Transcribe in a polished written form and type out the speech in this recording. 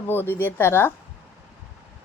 ಇದೇ ಥರ.